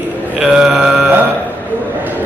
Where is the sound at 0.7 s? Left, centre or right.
Centre.